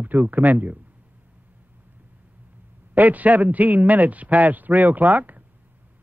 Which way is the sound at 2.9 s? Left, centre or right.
Right.